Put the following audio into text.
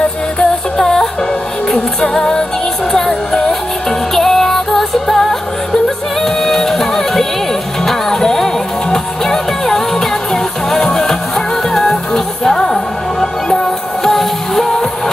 주고 싶어. 그저 네 심장을 뛰게 하고 싶어. 눈부신 달빛 아래 열대야 같은 사랑을 하고 있어. 너와 나.